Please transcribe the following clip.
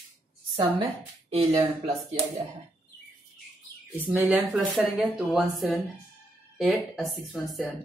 सब में 11 प्लस किया गया है। इसमें 11 प्लस करेंगे तो 178 और 617।